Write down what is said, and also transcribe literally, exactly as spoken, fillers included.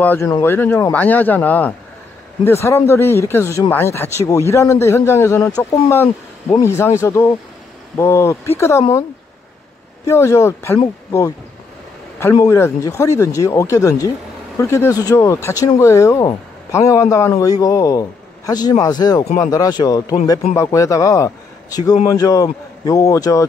도와주는 거 이런 저런 거 많이 하잖아. 근데 사람들이 이렇게 해서 지금 많이 다치고 일하는데 현장에서는 조금만 몸이 이상했어도 뭐 삐끗하면 뼈 저 발목 뭐 발목이라든지 허리든지 어깨든지 그렇게 돼서 저 다치는 거예요. 방역한다 하는 거 이거 하시지 마세요. 그만들 하셔. 돈 몇 푼 받고 해다가 지금은 저 요거 저.